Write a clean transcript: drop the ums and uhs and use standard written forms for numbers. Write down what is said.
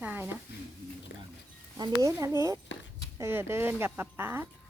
ชายนะ เข้าบ้านไป อลิสอลิสเออเดินกับป๊าป๊า